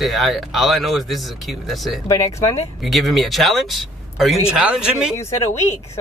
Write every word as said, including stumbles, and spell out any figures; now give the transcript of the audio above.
I all I know is this is a cube. That's it. By next Monday? You giving me a challenge? Are you, you challenging me? You said a week. So.